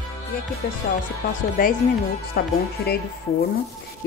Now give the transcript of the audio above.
E aqui, pessoal, se passou 10 minutos, tá bom? Tirei do forno.